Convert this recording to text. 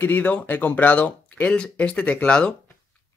He comprado este teclado.